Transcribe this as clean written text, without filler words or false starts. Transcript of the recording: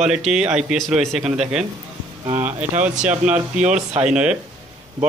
Quality IPS রয়েছে এখানে দেখেন। এটা হচ্ছে আপনার pure sine wave.